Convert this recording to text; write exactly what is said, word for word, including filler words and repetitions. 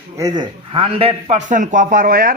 এই যে hundred percent copper wire.